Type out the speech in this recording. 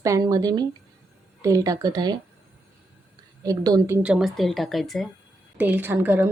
पॅनमध्ये मी तेल टाकत आहे. एक 2-3 चमच तेल टाकायचं आहे. तेल छान गरम.